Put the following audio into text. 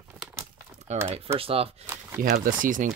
Alright, first off, you have the seasoning